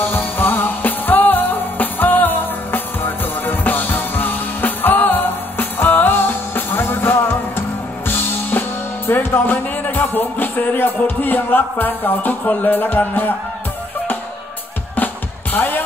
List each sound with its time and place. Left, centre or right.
0.0 s music: left
15.5 s music: left